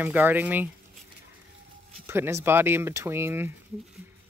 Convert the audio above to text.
Him guarding me, putting his body in between.